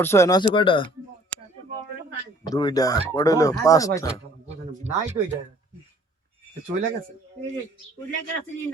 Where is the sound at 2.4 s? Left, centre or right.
Centre.